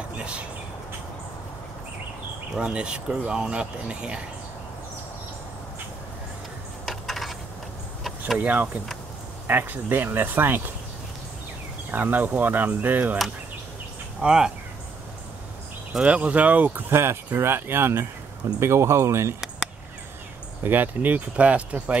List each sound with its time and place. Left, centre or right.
0.2 s speech: centre
2.5 s speech: centre
6.9 s coin: centre
8.4 s speech: centre
11.9 s speech: right
14.2 s speech: centre
16.0 s speech: centre; by 19.3 s right
20.6 s speech: right